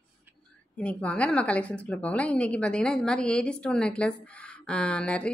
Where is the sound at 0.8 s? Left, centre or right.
Centre.